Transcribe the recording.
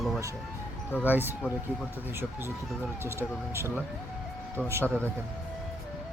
ভালোবাসে। তো গাইস, পরে কী করতেছি সব কিছু তুলে ধরার চেষ্টা করবো ইনশাল্লাহ। তো সাথে থাকেন।